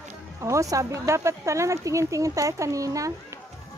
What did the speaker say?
Oh, sabi, dapat pala nagtingin-tingin tayo kanina.